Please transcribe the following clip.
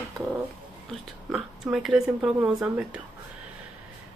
Că, nu știu, na, să mai crezi în prognoza meteo.